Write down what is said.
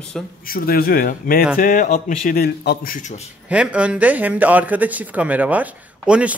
Musun? Şurada yazıyor ya. MT 67 63 var. Hem önde hem de arkada çift kamera var. 13.